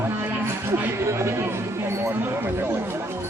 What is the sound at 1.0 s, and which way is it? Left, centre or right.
Speech, right.